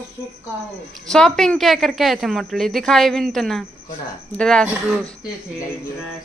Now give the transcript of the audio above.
Shopping क्या करके आए थे मोटली, दिखाई भी नहीं तना। ड्रेस ड्रूस।